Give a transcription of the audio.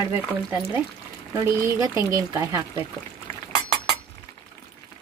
ಮಾಡಬೇಕು ಅಂತಂದರೆ ನೋಡಿ, ಈಗ ತೆಂಗಿನಕಾಯಿ ಹಾಕಬೇಕು.